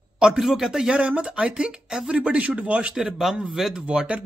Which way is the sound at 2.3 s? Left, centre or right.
Right.